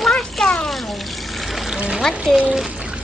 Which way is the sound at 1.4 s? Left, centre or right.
Centre.